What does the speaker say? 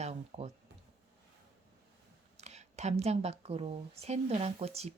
꽃. 담장 밖으로 샌노란 꽃이.